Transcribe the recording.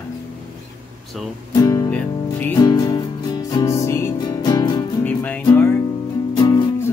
So, let G, C, B minor.